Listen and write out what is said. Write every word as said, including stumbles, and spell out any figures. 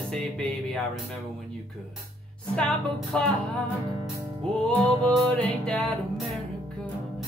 Say, baby, I remember when you could stop a clock. Oh, but ain't that America?